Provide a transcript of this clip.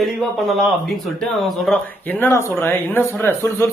தெளிவா பண்ணலாம் அப்படின்னு சொல்லிட்டு அவன் சொல்றான். என்னடா சொல்ற, என்ன சொல்ற, சொல்லு சொல்லு.